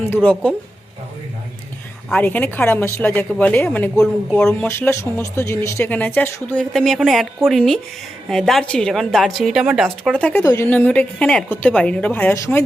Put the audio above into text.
দুরকম। আর এখানে খাড়া মশলা যাকে বলে, মানে গরম মশলা, সমস্ত জিনিসটা এখানে আছে। আর শুধু এখানে আমি এখন অ্যাড করিনি দারচিনিটা, কারণ দারচিনিটা আমার ডাস্ট করা থাকে, তো ওই জন্য আমি ওটা এখানে অ্যাড করতে পারিনি, ওটা ভাজার সময়।